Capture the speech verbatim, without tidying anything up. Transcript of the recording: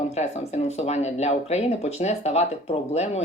Конгресом фінансування для України почне ставати проблемою.